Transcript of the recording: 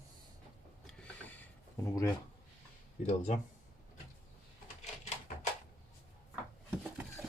Bunu buraya bir de alacağım.